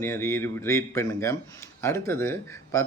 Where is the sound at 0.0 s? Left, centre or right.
Centre.